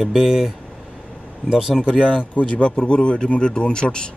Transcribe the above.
ଏବେ ଦର୍ଶନ କରିବାକୁ ଯିବା ପୂର୍ବରୁ ଏଠି ମୁଁ ଟିକେ ଡ୍ରୋନ୍ ସଟ୍ସ।